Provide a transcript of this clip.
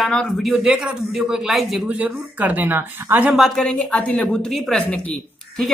और वीडियो देख रहे हो तो वीडियो को एक लाइक जरूर जरूर कर देना। आज हम बात करेंगे अति लघुत्तरीय प्रश्न की, ठीक है।